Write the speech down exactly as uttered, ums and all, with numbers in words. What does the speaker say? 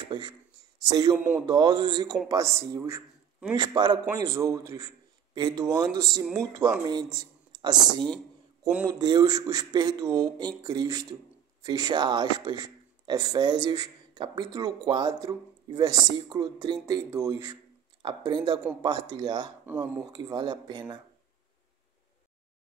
Sejam bondosos e compassivos uns para com os outros, perdoando-se mutuamente, assim como Deus os perdoou em Cristo. Fecha aspas. Efésios capítulo quatro, versículo trinta e dois. Aprenda a compartilhar um amor que vale a pena.